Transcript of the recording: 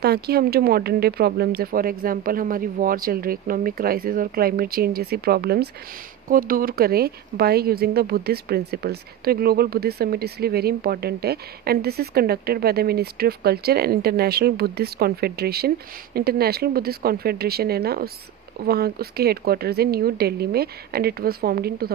ताकि हम जो modern day problems है, फॉर एग्जांपल हमारी वॉर चल रही है, इकोनॉमिक क्राइसिस और क्लाइमेट चेंज जैसी प्रॉब्लम्स को दूर करें by using the Buddhist principles. तो ये global Buddhist summit इसलिए वेरी इंपॉर्टेंट है। And this is conducted by the Ministry of Culture and International Buddhist Confederation. International Buddhist Confederation है ना, उस वहाँ उसके हेडक्वार्टर्स है न्यू दिल्ली में, and it was formed in